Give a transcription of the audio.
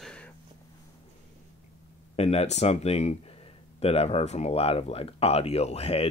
And that's something that I've heard from a lot of like audio heads.